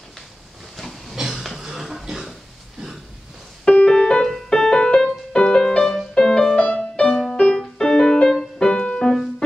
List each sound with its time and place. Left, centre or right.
0.7 s train: centre
1.1 s a sound: centre
1.6 s music: centre
3.6 s music: centre
6.5 s music: left
7.1 s music: centre